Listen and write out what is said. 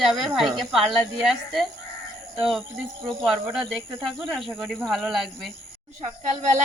যাবে ভাইকে পার্লার দিয়ে আসতে। তো প্লিজ পুরো পর্বটা দেখতে থাকুন, আশা করি ভালো লাগবে। সকালবেলা।